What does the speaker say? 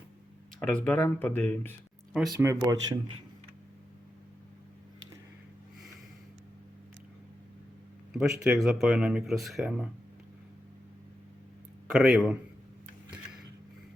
Розберемо, подивимось. Ось ми бачимо. Бачите, як запаяна мікросхема. Криво.